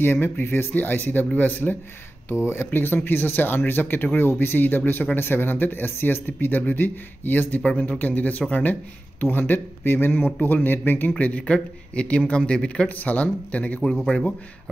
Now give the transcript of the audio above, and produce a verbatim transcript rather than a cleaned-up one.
M A previously I C W আছিলে। তো application fees আছে unreserved category O B C E W এছৰ কাৰণে seven hundred, S C S T P W D E S ডিপাৰ্টমেণ্টৰ কেণ্ডিডেটছৰ কাৰণে two hundred. Payment মোডটো হ'ল net banking, credit card, A T M cum debit card, চালান, তেনেকৈ কৰিব পাৰিব।